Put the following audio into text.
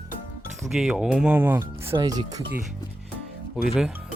두 개의 어마어마한 사이즈 크기 오이를.